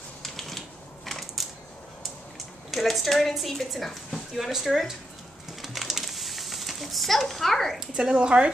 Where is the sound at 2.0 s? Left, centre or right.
Centre.